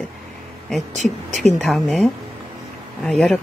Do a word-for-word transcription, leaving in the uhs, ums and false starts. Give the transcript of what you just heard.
튀, 튀긴 다음에 여러.